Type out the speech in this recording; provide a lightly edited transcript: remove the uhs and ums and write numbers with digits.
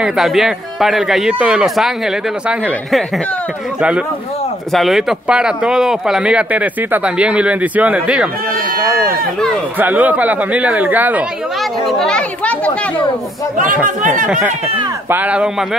También para el gallito de Los Ángeles, de Los Ángeles. Saluditos para todos, para la amiga Teresita también, mil bendiciones. Dígame. Saludos. Saludos para la familia Delgado. Para Giovanni, Nicolás y Juan Delgado. Para Manuela. Para don Manuel.